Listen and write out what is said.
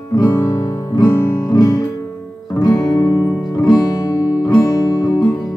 (no speech)